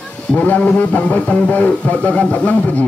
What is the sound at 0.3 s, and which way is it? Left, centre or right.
A man's voice, left.